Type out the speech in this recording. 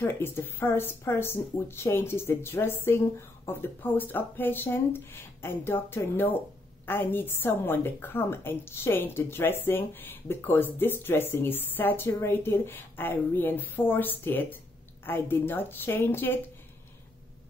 Is the first person who changes the dressing of the post-op patient, and doctor, no, I need someone to come and change the dressing because this dressing is saturated. I reinforced it. I did not change it.